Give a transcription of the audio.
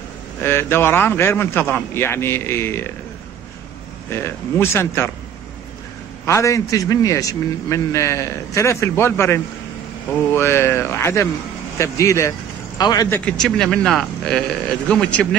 دوران غير منتظم، يعني مو center. هذا ينتج من إيش؟ من تلف ال ball bearing وعدم تبديله، أو عندك الچبنه منها تقوم الچبنه.